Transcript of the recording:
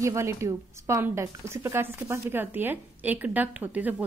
ये वाली tube sperm duct, उसी प्रकार से इसके पास भी क्या होती है, एक डक्ट होती है जो।